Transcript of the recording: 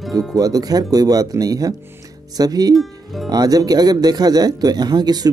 दुख हुआ। तो खैर कोई बात नहीं है सभी। जबकि अगर देखा जाए तो यहाँ की।